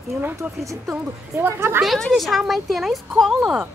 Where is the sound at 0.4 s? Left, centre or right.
Right.